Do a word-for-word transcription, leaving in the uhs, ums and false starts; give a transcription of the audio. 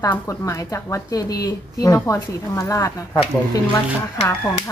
ตามกฎหมายจากวัดเจดีย์ที่นครศรีธรรมราชนะ ครับผม เป็นวัดสาขาของ